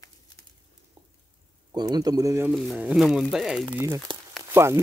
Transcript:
Cuando uno está muriendo de hambre en la montaña y dice pan.